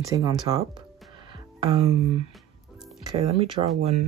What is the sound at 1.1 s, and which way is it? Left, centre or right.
Music, centre.